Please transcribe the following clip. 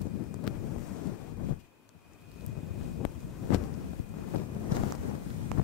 (no speech)